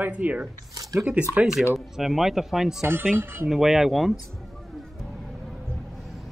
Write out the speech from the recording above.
Right here. Look at this place, yo. So I might have find something in the way I want.